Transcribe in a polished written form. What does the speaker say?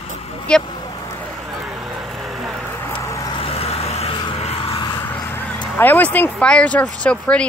Yep. I always think fires are so pretty.